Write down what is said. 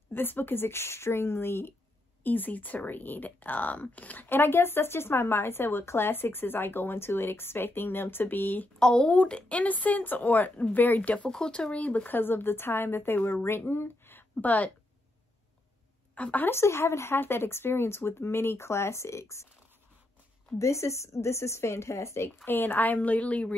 This book is extremely easy to read. And I guess that's just my mindset with classics, is I go into it expecting them to be old in a sense or very difficult to read because of the time that they were written. But I honestly haven't had that experience with many classics. This is fantastic, and I'm literally